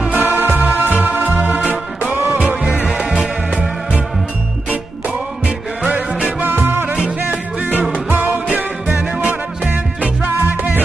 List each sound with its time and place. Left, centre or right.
0.2 s music: right
5.9 s music: right
6.4 s music: right
8.1 s music: right